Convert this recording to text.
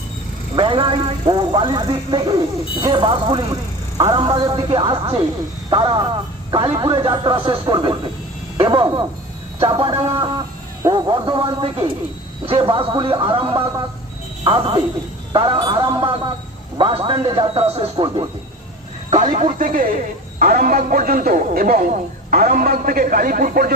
বেঙ্গাই ও বালির দিক থেকে যে বাসগুলি আরামবাগের দিকে আসছে তারা কালীপুরে যাত্রা শেষ করবে এবং চাপাডাঙ্গা ও বর্ধমান থেকে যে বাসগুলি আরামবাগ আসবে তারা আরামবাগ বাস স্ট্যান্ডে যাত্রা শেষ করবে। কালীপুর থেকে আরামবাগ পর্যন্ত এবং আরামবাগ থেকে কালীপুর পর্যন্ত।